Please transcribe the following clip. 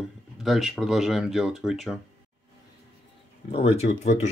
Дальше продолжаем делать кое-что. Давайте вот в эту же.